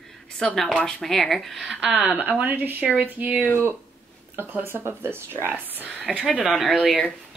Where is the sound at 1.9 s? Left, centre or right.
Right.